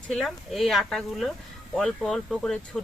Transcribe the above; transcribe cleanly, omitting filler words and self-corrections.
ছিলাম। এই আটাগুলো অল্প অল্প করে।